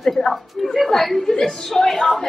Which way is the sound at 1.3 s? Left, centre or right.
Centre.